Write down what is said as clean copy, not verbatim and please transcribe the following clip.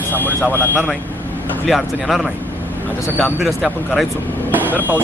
सामोरे जावं लागणार नाही, कुठली अडचण येणार नाही. आणि जसं डांबरी रस्ते आपण करायचो तर पाऊस.